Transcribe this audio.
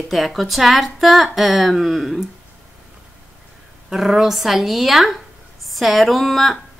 Ecco, Cert, Rosalia Serum.